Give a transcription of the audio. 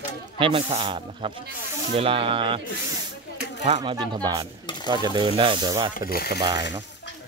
ให้มันสะอาดนะครับ เวลา พระมาบิณฑบาตก็จะเดินได้แบบว่าสะดวกสบายเนาะ